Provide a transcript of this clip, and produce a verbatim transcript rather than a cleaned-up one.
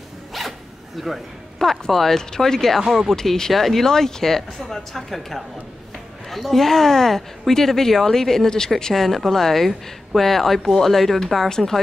This is great. Backfired. Tried to get a horrible t-shirt and you like it. That's not that Taco Cat one. I love that. Yeah, we did a video, I'll leave it in the description below, where I bought a load of embarrassing clothes.